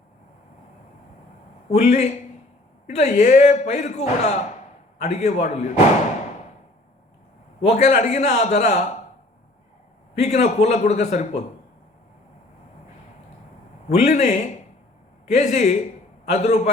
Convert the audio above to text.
ఉల్లి, ఇట్లా ఏ పైరుకు కూడా అడిగేవాడు లేడు. ఒకవేళ అడిగిన ఆ ధర పీకిన కూళ్ళ కూడా సరిపోదు. ఉల్లిని కేజీ ₹5.